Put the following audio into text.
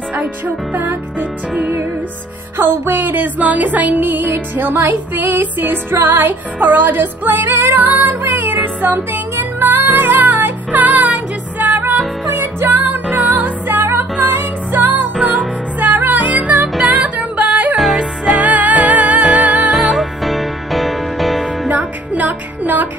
I choke back the tears. I'll wait as long as I need till my face is dry, or I'll just blame it on weed or something in my eye. I'm just Sarah, who you don't know. Sarah flying solo. Sarah in the bathroom by herself. Knock, knock, knock.